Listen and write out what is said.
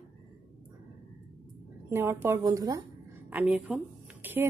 নেওয়ার পর বন্ধুরা আমি এখন খেয়ে